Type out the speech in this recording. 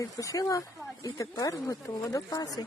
Відпочила і тепер готова до праці.